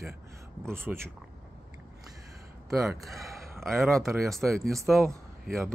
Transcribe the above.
Брусочек. Так, аэраторы я ставить не стал. Я